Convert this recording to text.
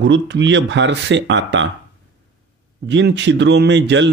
गुरुत्वीय भार से आता। जिन छिद्रों में जल